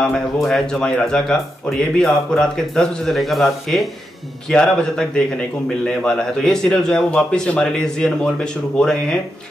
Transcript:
नाम है वो है जमाई राजा का, और ये भी आपको रात के 10 बजे से लेकर रात के 11 बजे तक देखने को मिलने वाला है। तो ये सीरियल जो है वो वापस से हमारे लिए जी अनमोल में शुरू हो रहे हैं।